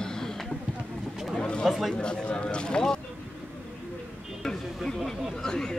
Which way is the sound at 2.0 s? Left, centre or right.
Centre.